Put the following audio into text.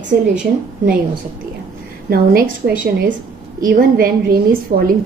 Acceleration नहीं हो सकती है। Now next question is, even when rain is falling.